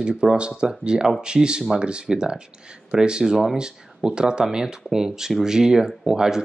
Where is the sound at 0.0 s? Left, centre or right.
Right.